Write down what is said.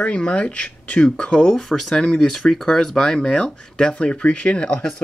Very much to Kove for sending me these free cards by mail. Definitely appreciate it. Also